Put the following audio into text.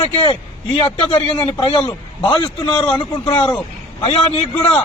ఈ హత్య జరిగిందని ప్రజలు భావిస్తున్నారు, అనుకుంటున్నారు. అయ్యా, నీకు కూడా.